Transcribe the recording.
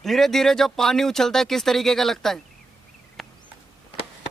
धीरे धीरे जब पानी उछलता है किस तरीके का लगता है।